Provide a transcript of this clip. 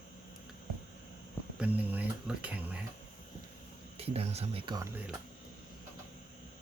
เป็นหนึ่งในรถแข่งนะฮะ ที่ดังสมัยก่อนเลยล่ะ